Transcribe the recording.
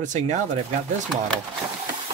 Noticing now that I've got this model.